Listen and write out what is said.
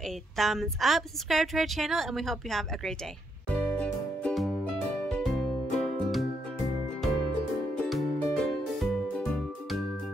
A thumbs up, subscribe to our channel, and we hope you have a great day.